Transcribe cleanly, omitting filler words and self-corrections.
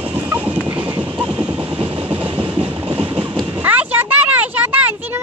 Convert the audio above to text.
Ay, showdown, oh, showdown. Sino